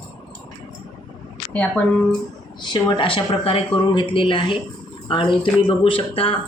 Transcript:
हे आपण शेवट अशा प्रकारे करून घेतलेलं आहे आणि तुम्ही बघू शकता.